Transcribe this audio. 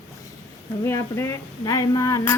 હવે આપણે દાળમાં.